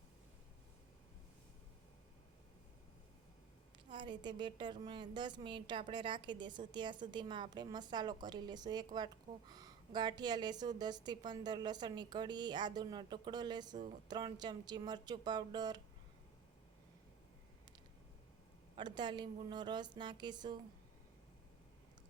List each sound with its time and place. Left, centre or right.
3.8 s a woman's voice: centre
18.8 s a woman's voice: centre